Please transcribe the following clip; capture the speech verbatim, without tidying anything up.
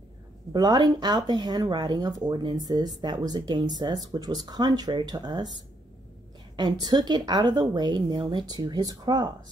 Blotting out the handwriting of ordinances that was against us, which was contrary to us, and took it out of the way, nailing it to his cross.